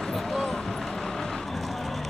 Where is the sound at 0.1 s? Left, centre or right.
Centre.